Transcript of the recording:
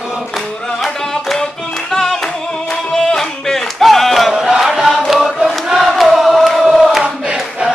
పోరాడబోతున్నాము Ambedkar.